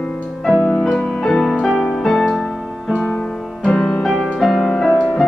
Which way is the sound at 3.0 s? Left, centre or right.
Centre.